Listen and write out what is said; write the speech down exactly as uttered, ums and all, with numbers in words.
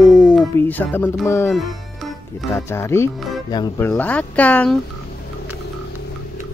Bisa teman-teman. Kita cari yang belakang.